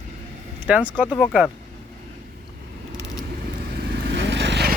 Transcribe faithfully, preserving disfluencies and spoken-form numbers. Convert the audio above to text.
Tense কত প্রকার?